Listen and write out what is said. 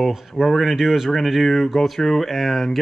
What we're gonna do is we're gonna go through and get